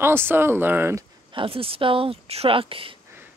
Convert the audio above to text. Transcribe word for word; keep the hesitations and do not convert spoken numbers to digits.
Also learned how to spell truck.